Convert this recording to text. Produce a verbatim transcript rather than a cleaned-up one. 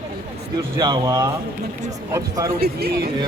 Już działa. Od paru dni.